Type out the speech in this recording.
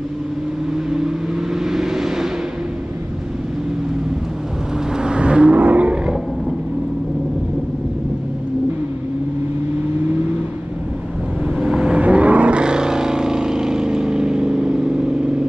(no speech)